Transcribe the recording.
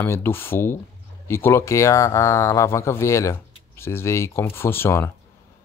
Do full e coloquei a alavanca velha, pra vocês verem aí como que funciona.